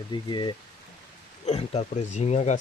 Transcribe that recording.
এদিকে তারপরে ঝিঙা গাছ।